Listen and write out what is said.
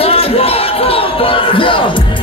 Yeah.